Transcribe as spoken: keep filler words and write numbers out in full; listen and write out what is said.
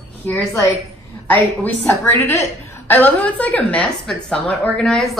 Here's like, I we separated it. I love how it's like a mess, but somewhat organized.